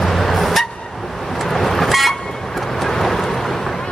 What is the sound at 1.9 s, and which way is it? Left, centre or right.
Vehicle, centre.